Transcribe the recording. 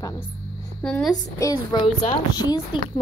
Promise. Then this is Rosa. She's the